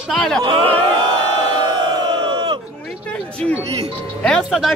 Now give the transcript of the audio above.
Batalha. Não entendi. Essa da